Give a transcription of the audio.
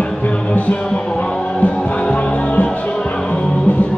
Tell myself I'm wrong, I wrong so wrong.